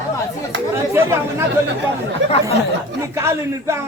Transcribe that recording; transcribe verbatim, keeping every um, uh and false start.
சரி, அவங்க என்ன சொல்லிருப்பாங்க? நீ காலு நிற்ப.